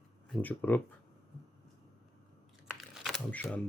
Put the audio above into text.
Birinci grup. Tam şu anda.